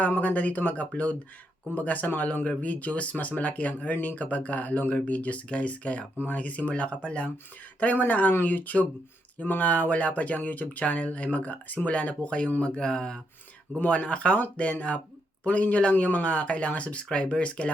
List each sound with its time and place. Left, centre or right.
0.2 s speech: left
7.8 s speech: left